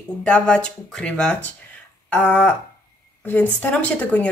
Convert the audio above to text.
Udawać, ukrywać. A więc staram się tego nie